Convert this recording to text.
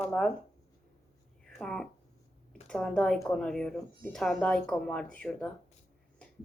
Falan. Şu an bir tane daha ikon arıyorum. Bir tane daha ikon vardı şurada.